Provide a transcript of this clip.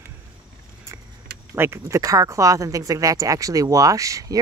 Like the car cloth and things like that to actually wash your